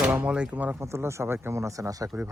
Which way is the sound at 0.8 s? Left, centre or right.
Right.